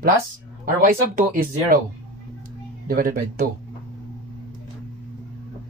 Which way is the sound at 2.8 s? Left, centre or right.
Right.